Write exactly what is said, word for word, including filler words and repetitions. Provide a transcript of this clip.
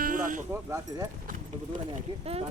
ದೂರ ಹಾಕ್ಬೇಕು, ಗ್ಲಾಸ್ ಇದೆ, ಸ್ವಲ್ಪ ದೂರನೇ ಹಾಕಿ.